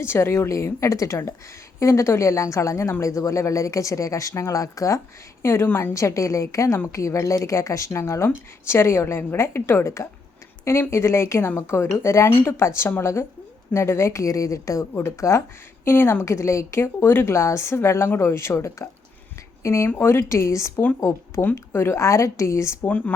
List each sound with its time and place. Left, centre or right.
0.0 s speech: left
5.4 s a woman's voice: left
5.9 s speech: left
15.8 s speech: left
17.3 s speech: left
19.6 s speech: left
20.0 s speech: left
21.5 s speech: left
22.8 s speech: left